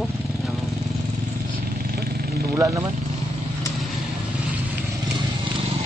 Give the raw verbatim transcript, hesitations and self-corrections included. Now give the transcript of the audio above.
Oo. Wala naman.